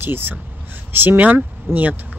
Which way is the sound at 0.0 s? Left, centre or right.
Right.